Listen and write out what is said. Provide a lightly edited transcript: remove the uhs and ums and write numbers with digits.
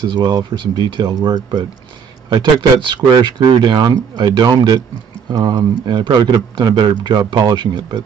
As well for some detailed work, but I took that square screw down, I domed it, and I probably could have done a better job polishing it, but